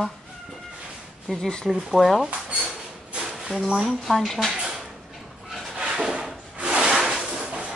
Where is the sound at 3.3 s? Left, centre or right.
Centre.